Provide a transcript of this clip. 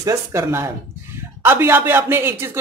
Discuss करना है। अब यहाँ पे आपने एक चीज को